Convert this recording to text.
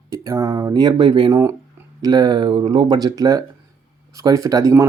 Nearby வேணும், இல்லை ஒரு லோ பட்ஜெட்டில் ஸ்கொயர் ஃபீட் அதிகமான.